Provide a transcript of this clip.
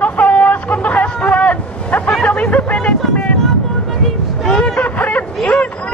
Não só hoje, como no resto do ano, a fazê-lo independentemente e indiferente.